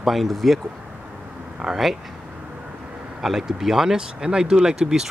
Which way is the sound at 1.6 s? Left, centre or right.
Right.